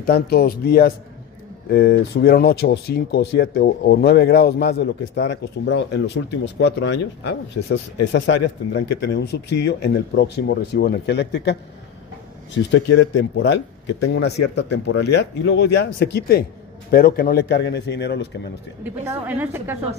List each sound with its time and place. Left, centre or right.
0.0 s speech: left
12.7 s speech: left
19.0 s a woman's voice: centre